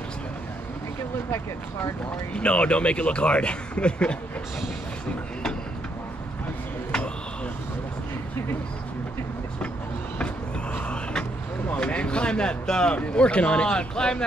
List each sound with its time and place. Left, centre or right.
2.3 s speech: left
10.1 s vehicle: left
11.8 s speech: left